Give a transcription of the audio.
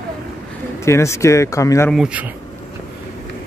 Tienes que caminar mucho.